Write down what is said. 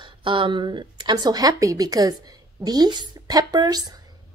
I'm so happy because these peppers